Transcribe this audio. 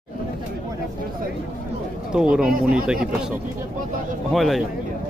Tourão bonito aqui, pessoal. Olha aí, ó.